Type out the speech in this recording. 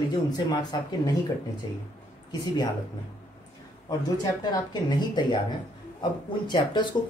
लीजिए, उनसे मार्क्स आपके नहीं कटने चाहिए किसी भी हालत में। और जो चैप्टर आपके नहीं तैयार हैं, अब उन चैप्टर्स को।